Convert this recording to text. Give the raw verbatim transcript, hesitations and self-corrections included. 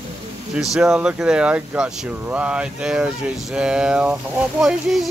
Giselle, look at that. I got you right there, Giselle. Oh boy, Giselle.